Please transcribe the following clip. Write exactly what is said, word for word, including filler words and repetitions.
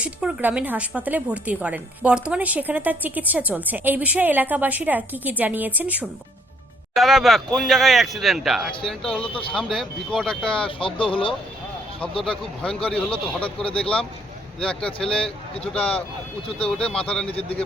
রশিদপুর গ্রামীণ হাসপাতালে ভর্তি করেন। বর্তমানে সেখানে তার চিকিৎসা চলছে। এই বিষয়ে এলাকাবাসীরা কি কি জানিয়েছেন শুনব। দাদা, বা- কোন জায়গায় অ্যাক্সিডেন্টটা? অ্যাক্সিডেন্টটা হলো তো সামনে, বিকট একটা শব্দ হলো, শব্দটা খুব ভয়ঙ্করই হলো। তো হঠাৎ করে দেখলাম যে একটা ছেলে কিছুটা উঁচুতে উঠে মাথাটা নিচের দিকে।